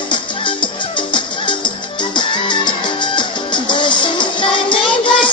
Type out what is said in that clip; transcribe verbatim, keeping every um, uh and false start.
बसन्त नै।